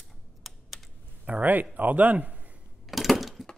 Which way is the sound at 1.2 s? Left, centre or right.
Right.